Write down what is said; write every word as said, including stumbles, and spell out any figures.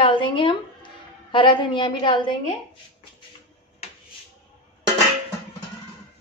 डाल देंगे हम, हरा धनिया भी डाल देंगे।